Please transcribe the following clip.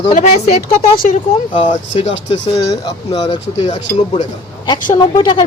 তাহলে ভাই সেট কত আসে এরকম? সেট আসতেছে আপনার 100 থেকে 190 টাকা। 190 টাকার।